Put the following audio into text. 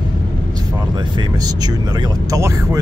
It's for the famous tune, The Reel of Tulloch.